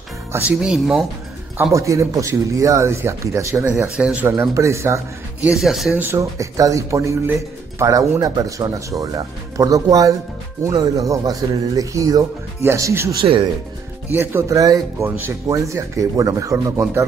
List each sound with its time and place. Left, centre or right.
0.4 s speech: centre
1.6 s speech: right
3.9 s speech: centre
4.3 s speech: right
5.5 s speech: centre
6.1 s speech: right
12.6 s speech: right
13.2 s speech: right
14.1 s speech: right
14.5 s speech: right
15.0 s speech: right
15.4 s speech: right